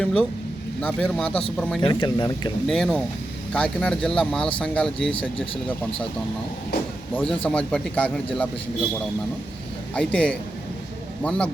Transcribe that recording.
నా పేరు మాతా సుబ్రహ్మణ్యం. నేను కాకినాడ జిల్లా మాల సంఘాల జేఏసీ అధ్యక్షులుగా కొనసాగుతున్నాను. బహుజన్ సమాజ్ పార్టీ కాకినాడ జిల్లా ప్రెసిడెంట్గా కూడా ఉన్నాను. అయితే మొన్న